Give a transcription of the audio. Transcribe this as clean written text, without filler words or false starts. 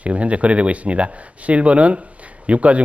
지금 현재 거래되고 있습니다. 실버는 유가.